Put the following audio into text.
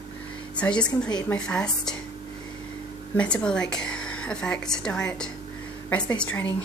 So I just completed my first metabolic effect diet rest-based training.